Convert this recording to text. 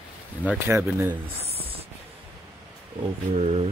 And our cabin is over